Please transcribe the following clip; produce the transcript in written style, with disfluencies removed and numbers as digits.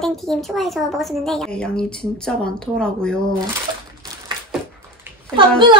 오뎅 튀김 추가해서 먹었었는데 양이 진짜 많더라고요.